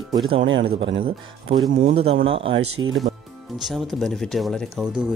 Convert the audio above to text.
ഒരു തവണയാണിത് പറഞ്ഞത്. അപ്പോൾ ഒരു 3 തവണ ആഴ്ചയിൽ. അഞ്ചാമത്തെ ബെനിഫിറ്റ് വളരെ കൗതുക.